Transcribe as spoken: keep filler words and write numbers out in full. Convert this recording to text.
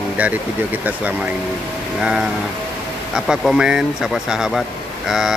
Dari video kita selama ini. Nah, apa komen sahabat-sahabat? Uh,